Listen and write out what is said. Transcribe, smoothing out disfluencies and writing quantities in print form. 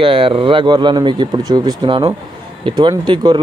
ఎర్ర గొర్రెలను మీకు ఇప్పుడు చూపిస్తున్నాను. ఎటువంటి గొర్రెలు.